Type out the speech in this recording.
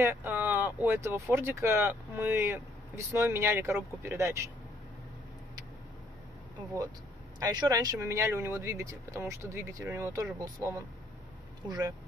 У этого фордика мы весной меняли коробку передач. Вот. А еще раньше мы меняли у него двигатель, потому что двигатель у него тоже был сломан. Уже.